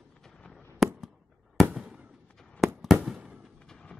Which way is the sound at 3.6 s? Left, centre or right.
Centre.